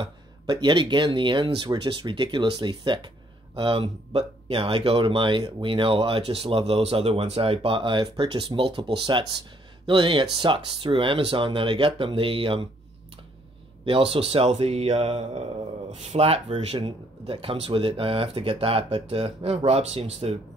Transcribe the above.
But yet again, the ends were just ridiculously thick. But yeah, I go to my Ouino. I just love those other ones. I've purchased multiple sets. The only thing that sucks through Amazon that I get them, they also sell the flat version that comes with it. I have to get that, but Rob seems to